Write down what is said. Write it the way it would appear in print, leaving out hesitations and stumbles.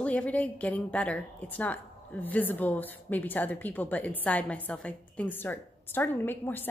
Every day getting better. It's not visible maybe to other people, but inside myself, things start starting to make more sense.